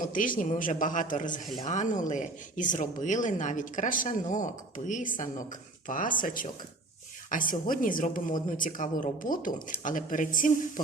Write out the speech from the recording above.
Тижні ми вже багато розглянули і зробили навіть крашанок, писанок, пасочок. А сьогодні зробимо одну цікаву роботу, але перед цим.